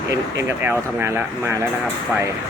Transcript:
N กับ L ทำงานแล้วมาแล้วนะครับ ไฟ